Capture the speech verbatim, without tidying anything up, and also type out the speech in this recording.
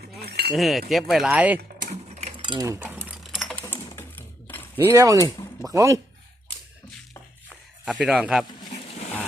เออเจ็บไว้หลาย อืม นี่แล้วบางนี่บักลง ครับพี่น้องครับ อ่า